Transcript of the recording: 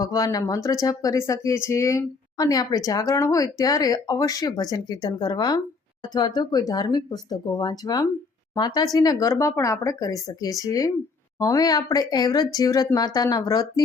ભગવાનના મંત્ર જપ કરી શકીએ છીએ અને આપણે જાગરણ હોય ત્યારે અવશ્ય ભજન કીર્તન કરવા અથવા તો કોઈ ધાર્મિક પુસ્તકો વાંચવા, માતાજીના ગરબા પણ આપણે કરી શકીએ છીએ. હવે આપણે એવ્રત જીવ્રત માતાના વ્રતની.